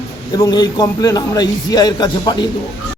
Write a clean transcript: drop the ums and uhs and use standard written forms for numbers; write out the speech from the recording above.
এবং এই কমপ্লেন আমরা ইসিআইয়ের কাছে পাঠিয়ে দেবো।